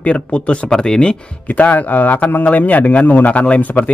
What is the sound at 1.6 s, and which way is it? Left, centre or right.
Speech, left.